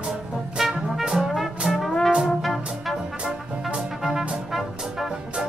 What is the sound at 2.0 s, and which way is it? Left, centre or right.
Brass instrument, centre.